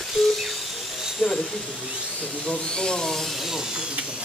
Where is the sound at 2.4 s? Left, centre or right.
Left.